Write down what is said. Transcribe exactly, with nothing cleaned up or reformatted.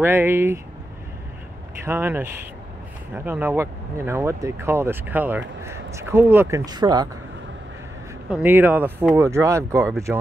Gray kind of, I don't know what, you know, what they call this color. It's a cool looking truck. Don't need all the four-wheel drive garbage on.